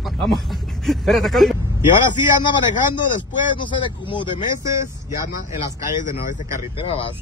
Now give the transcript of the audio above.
Vamos. Espérate acá. Y ahora sí anda manejando después, no sé, de como de meses, ya anda en las calles de nuevo este carrito, más.